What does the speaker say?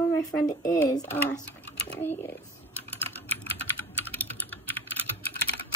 Where my friend is. I'll ask where he is.